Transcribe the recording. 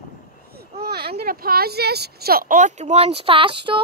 Alright, I'm gonna pause this so Earth runs faster.